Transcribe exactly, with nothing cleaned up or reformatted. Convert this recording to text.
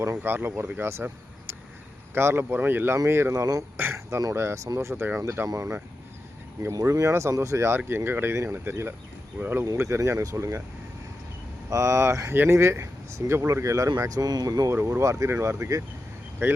போகிறோம், காரில் போகிறதுக்கு ஆசை. காரில் போகிறவன் எல்லாமே இருந்தாலும் தன்னோட சந்தோஷத்தை இழந்துட்டாமான்னு. இங்கே முழுமையான சந்தோஷம் யாருக்கு எங்கே கிடைக்குதுன்னு எனக்கு தெரியல. ஒருவேளை உங்களுக்கு தெரிஞ்சால் எனக்கு சொல்லுங்கள். எனிவே, சிங்கப்பூரில் இருக்க எல்லோரும் மேக்ஸிமம் இன்னும் ஒரு ஒரு வாரத்துக்கு ரெண்டு வாரத்துக்கு கையில்.